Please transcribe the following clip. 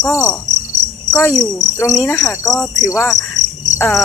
ก็อยู่ตรงนี้นะคะ ก็ถือว่า